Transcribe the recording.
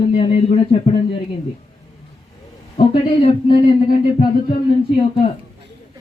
అనేది కూడా చెప్పడం జరిగింది. ఒకటే చెప్తున్నాను, ఎందుకంటే ప్రభుత్వం నుంచి ఒక